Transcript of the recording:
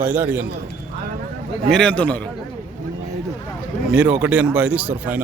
ఐదు అడిగాను. మీరెంత ఉన్నారు? మీరు 1.85 ఇస్తారు ఫైనల్.